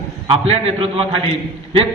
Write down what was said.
आपल्या नेतृत्वाखाली एक.